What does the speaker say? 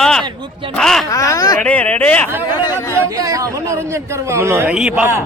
હા, ready ready. મનોરંજન કરવા. ઈ પાકું.